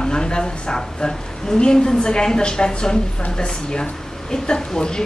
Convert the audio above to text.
'ntrasatta, nu viento 'nzechente spezza ogni fantasia e t'accuorge.